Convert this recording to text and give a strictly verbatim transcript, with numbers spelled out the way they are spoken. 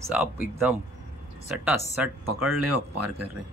सब एकदम सटा सट पकड़ लें और पार कर रहे हैं।